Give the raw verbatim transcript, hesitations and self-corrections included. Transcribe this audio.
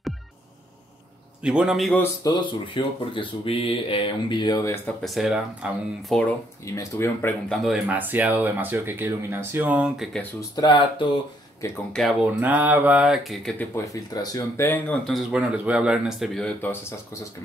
Y bueno amigos, todo surgió porque subí eh, un video de esta pecera a un foro y me estuvieron preguntando demasiado, demasiado que qué iluminación, que qué sustrato, que con qué abonaba, que qué tipo de filtración tengo. Entonces bueno, les voy a hablar en este video de todas esas cosas que